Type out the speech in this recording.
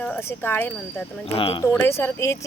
असे काळे म्हणतात, म्हणजे ते तोडेसारखे.